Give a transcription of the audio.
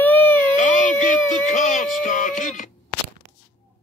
I'll get the car started.